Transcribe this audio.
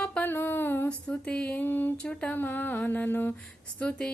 ఆపను, స్తుతించుట మానను. స్తుతి.